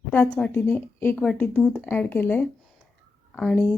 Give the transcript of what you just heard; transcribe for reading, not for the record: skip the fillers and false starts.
त्याच वाटीने एक वाटी दूध ॲड केलं आहे आणि.